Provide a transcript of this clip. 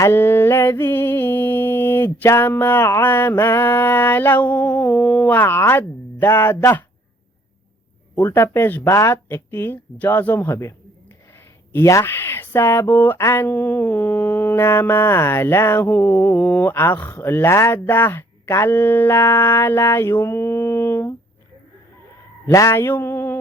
আল্লাযী জামাআ মালাও ওয়া আদ্দাদাহ, উল্টা পেশ বাদ একটি জজম হবে। ইয়াহসাবু আন্না মালাহু আখলাদাহ কাল্লা।